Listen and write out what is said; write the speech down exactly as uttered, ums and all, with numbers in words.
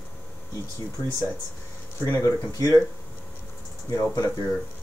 E Q presets. So we're gonna go to computer. You're gonna open up your